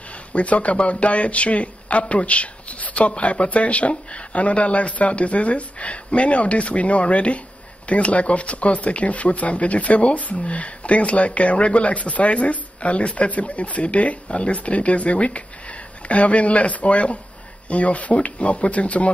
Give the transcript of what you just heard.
We talk about dietary approach to stop hypertension and other lifestyle diseases. Many of these we know already. Things like, of course, taking fruits and vegetables, things like regular exercises, at least 30 minutes a day, at least 3 days a week, having less oil in your food, not putting too much.